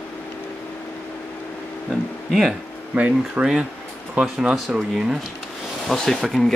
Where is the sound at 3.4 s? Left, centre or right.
Right.